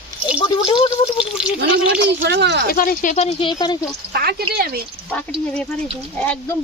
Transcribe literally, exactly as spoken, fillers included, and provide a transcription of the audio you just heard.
এই বটি বটি বটি বটি বটি বটি। বটি সরে। এপারে এসো, এপারে এসো, এপারে এসো। পা কেটে যাবে। পা কেটে যাবে, এপারে এসো একদম।